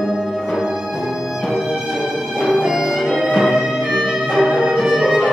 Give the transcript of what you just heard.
(no speech)